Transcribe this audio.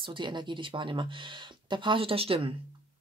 So die Energie, die ich wahrnehme. Der Page der Stimmen.